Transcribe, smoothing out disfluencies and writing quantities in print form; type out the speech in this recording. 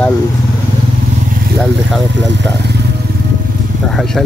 La han dejado plantada. Allá.